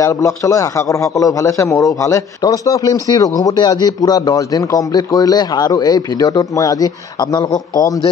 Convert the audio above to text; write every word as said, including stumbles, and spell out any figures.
ব্লগছলৈ। আশা কৰোঁ সকলো ভালে আছে, মোৰো ভালে। তো দোস্ত, ফিল্ম শ্ৰী ৰঘুপতি আজি পূৰা দহ দিন কমপ্লিট কৰিলে আৰু এই ভিডিঅ'টোত মই আজি আপোনালোকক ক'ম যে।